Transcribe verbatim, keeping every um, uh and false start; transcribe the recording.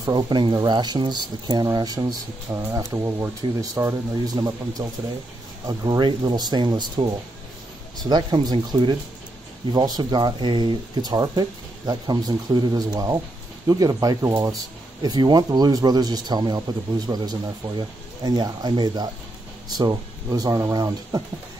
For opening the rations, the canned rations, uh, after World War Two they started, and they're using them up until today. A great little stainless tool. So that comes included. You've also got a guitar pick that comes included as well. You'll get a biker wallets. If you want the Blues Brothers, just tell me. I'll put the Blues Brothers in there for you. And yeah, I made that. So those aren't around.